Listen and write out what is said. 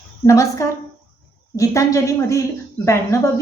नमस्कार. गीतांजलीमधील 92.